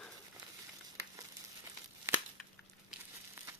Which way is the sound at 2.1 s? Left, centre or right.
Right.